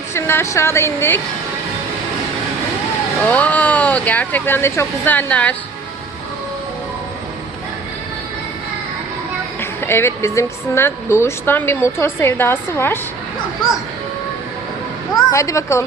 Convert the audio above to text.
Şimdi aşağıda indik. Oo, gerçekten de çok güzeller. Evet, bizimkisinden doğuştan bir motor sevdası var. Hadi bakalım.